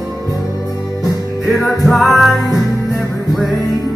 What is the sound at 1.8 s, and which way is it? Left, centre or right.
Music, centre.